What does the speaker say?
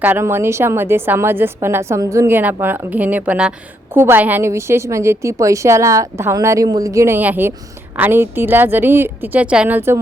कारण मनीषामध्ये सामंजस्यपणा, समजून घेणेपणा खूप आहे आणि विशेष म्हणजे ती पैशाला धावणारी मुलगी नाही आहे आणि तिला जरी तिच्या चॅनलचं.